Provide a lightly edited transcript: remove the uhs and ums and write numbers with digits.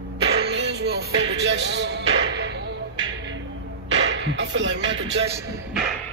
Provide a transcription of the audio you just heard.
I feel like Michael Jackson.